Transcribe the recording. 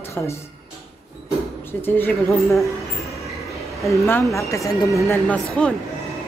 تخرج. مشيت نجيب لهم الماء، لقيت عندهم هنا الماء سخون.